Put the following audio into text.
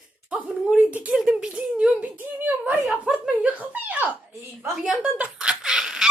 Kapının oraya dikildim, bir dinliyorum bir dinliyorum, var ya apartman yıkıldı ya. Eyvah. Bir yandan da.